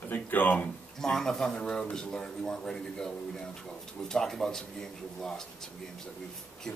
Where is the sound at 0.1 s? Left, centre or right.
Left.